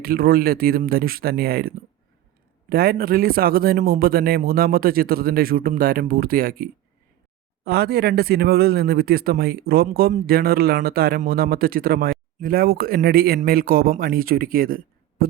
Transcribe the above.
Title റോളിലെത്തിയതും Dhanush തന്നെയായിരുന്നു. Rayan release ആകുന്നതിന് മുമ്പ് തന്നെ മൂന്നാമത്തെ ചിത്രത്തിന്റെ ഷൂട്ടും താരം പൂർത്തിയാക്കി. ആദ്യ രണ്ട് സിനിമകളിൽ നിന്ന് വ്യത്യസ്തമായി റോം കോം ജേണറിലാണ് താരം മൂന്നാമത്തെ ചിത്രമായ നിലാവുക്ക് എന്നടി എന്മേൽ കോപം അണിയിച്ചൊരുക്കിയത്.